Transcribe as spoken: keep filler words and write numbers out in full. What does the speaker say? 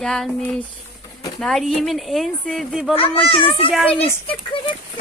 Gelmiş. Meryem'in en sevdiği balon makinesi gelmiş. Kırıktı.